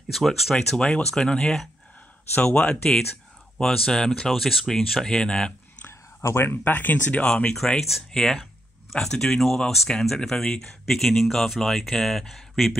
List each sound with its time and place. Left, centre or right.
0.1 s speech: centre
4.3 s speech: centre
5.9 s a sound: left
6.6 s speech: left
7.2 s speech: centre